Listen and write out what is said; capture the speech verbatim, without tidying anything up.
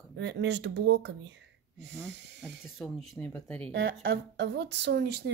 Между блоками. Угу. А где солнечные батареи? А, а, а вот солнечные.